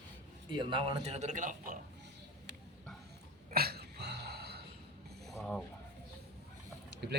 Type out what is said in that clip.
ఇవాళ నా వలన తేడా దొరికిన. వావ్.